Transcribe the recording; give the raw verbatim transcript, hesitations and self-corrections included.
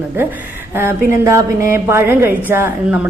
പിന്നെന്താ, പിന്നെ പഴം കഴിച്ചാൽ നമ്മുടെ.